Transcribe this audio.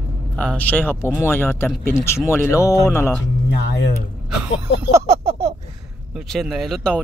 Seb ho puas muaj, yog cas pes tsis muaj li lauj no los. Lub tsheb ntawd lub tau.